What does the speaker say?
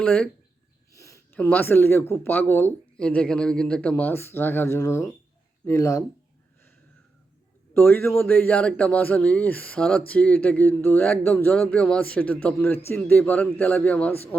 মাছের লিগে খুব পাগল। এই দেখেন আমি কিন্তু একটা মাছ রাখার জন্য নিলাম। তো ইতিমধ্যে এই যে আরেকটা মাছ আমি সারাচ্ছি, এটা কিন্তু একদম জনপ্রিয় মাছ, সেটা তো আপনারা চিনতেই পারেন, তেলাপিয়া মাছ।